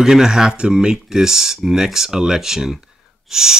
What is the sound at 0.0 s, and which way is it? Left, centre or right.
Speech, centre.